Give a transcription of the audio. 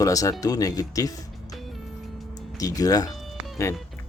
Tolak 1 negatif 3 lah kan.